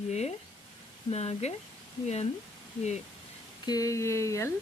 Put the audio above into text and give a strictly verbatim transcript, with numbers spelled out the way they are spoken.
A ನಾಗೆ N A K A L.